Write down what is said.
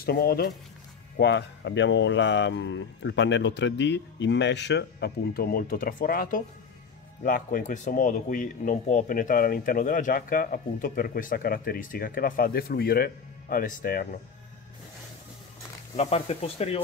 Questo modo qua abbiamo il pannello 3D in mesh, appunto molto traforato. L'acqua in questo modo qui non può penetrare all'interno della giacca, appunto per questa caratteristica che la fa defluire all'esterno. La parte posteriore.